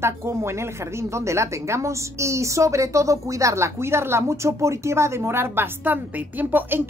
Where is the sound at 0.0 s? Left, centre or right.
Right.